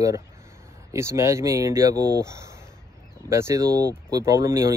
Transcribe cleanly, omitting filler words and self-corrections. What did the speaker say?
अगर इस मैच में इंडिया को वैसे तो कोई प्रॉब्लम नहीं होनी।